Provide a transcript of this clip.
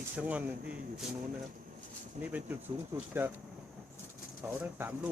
อีกชะง่อนหนึ่งที่อยู่ตรงนู้นนะครับ นี่เป็นจุดสูงสุดจาก เขาทั้งสามลูก